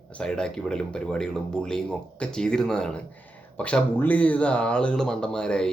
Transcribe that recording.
സൈഡാക്കി വിടലും പരിപാടികളും ബുള്ളിങ്ങും ഒക്കെ ചെയ്തിരുന്നതാണ്. പക്ഷെ ആ ബുള്ളി ചെയ്ത ആളുകൾ മണ്ടന്മാരായി.